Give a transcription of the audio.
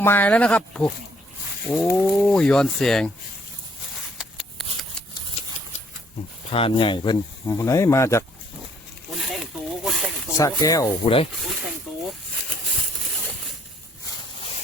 มาแล้วนะครับ โอ้ ย้อนแสง พรานใหญ่เพิ่น ผู้ใดมาจาก คนแต่งตัว คนแต่งตัว สระแก้วผู้ใด คนแต่งตัว